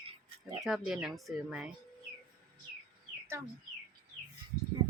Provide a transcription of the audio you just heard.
ชอบเรียนหนังสือไหม ต้อง